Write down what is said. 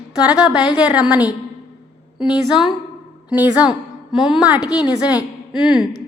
త్వరగా బయలుదేరమ్మని. నిజం? నిజం, ముమ్మాటికి నిజమే.